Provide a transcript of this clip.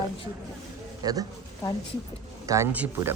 ഏത്? കാഞ്ചീപുരം.